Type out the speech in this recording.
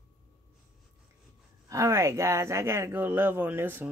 All right, guys, I got to go love on this one.